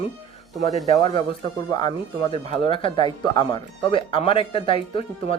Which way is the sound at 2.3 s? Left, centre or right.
Centre.